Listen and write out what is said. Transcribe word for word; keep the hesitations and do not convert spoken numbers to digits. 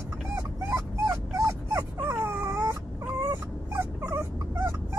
(no speech)